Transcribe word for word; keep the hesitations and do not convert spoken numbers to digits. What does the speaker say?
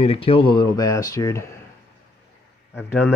Me to kill the little bastard. I've done